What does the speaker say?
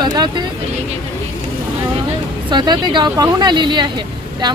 स्वतः ते गाव पाहून आलेली आहे.